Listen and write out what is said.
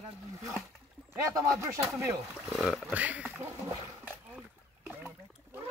Eita, uma bruxa sumiu.